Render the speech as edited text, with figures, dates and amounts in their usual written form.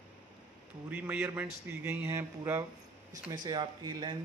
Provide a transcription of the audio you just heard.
पूरी मेजरमेंट्स दी गई हैं, पूरा इसमें से आपकी लेंथ।